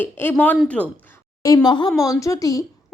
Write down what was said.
এই মন্ত্র, এই মহামন্ত্রটি।